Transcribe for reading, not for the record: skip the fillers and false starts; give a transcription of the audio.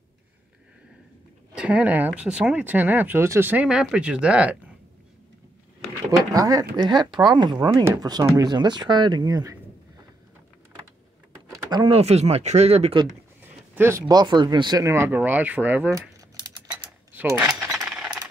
10 amps. It's only 10 amps, so it's the same ampage as that. But it had problems running it for some reason. Let's try it again. I don't know if it's my trigger, because this buffer has been sitting in my garage forever. So.